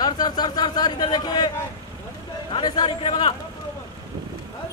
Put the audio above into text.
Sir sir sir sir sir इधर देखिए. अरे सर, इकडे बघा.